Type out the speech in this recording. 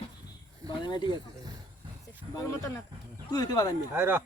বাদামি ঠিক আছে। তোর মতো না। তুই হইতে বাদামি। হ্যাঁ।